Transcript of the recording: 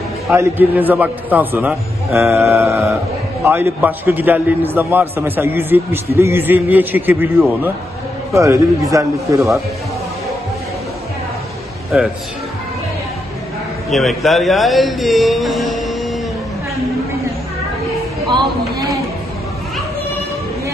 Aylık gelirinize baktıktan sonra aylık başka giderleriniz de varsa mesela 170 değil de 150'ye çekebiliyor onu. Böyle de bir güzellikleri var. Evet. Yemekler geldi. Al ye.